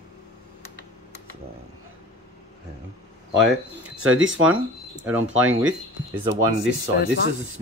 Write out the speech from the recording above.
So, yeah. Alright, so this one that I'm playing with is the one this side. This is